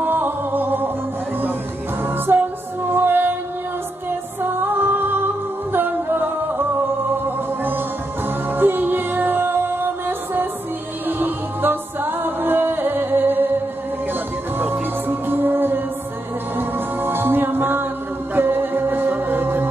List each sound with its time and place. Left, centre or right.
0.0 s music: right
2.0 s music: right
4.4 s music: right
14.6 s music: right